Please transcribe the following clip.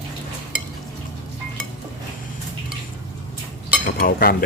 กะเพราก้านแด